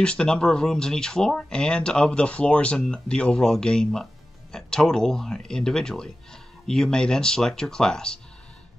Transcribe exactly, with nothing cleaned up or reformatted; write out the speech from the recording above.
The number of rooms in each floor and of the floors in the overall game total individually. You may then select your class.